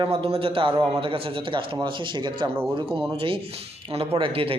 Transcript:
মাধ্যমে যাতে আরও আমাদের কাছে যাতে কাস্টমার আসে, সেক্ষেত্রে আমরা ওইরকম অনুযায়ী আমরা প্রোডাক্ট দিয়ে থাকি।